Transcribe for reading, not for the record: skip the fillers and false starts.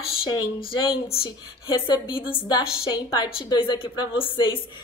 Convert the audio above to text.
Shein, gente, recebidos da Shein, parte 2 aqui pra vocês.